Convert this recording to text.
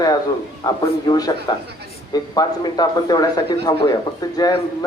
अजून आपण घेऊ शकता. एक 5 मिनिटं आपण तेवढ्यासाठी थांबूया फक्त. ज्या.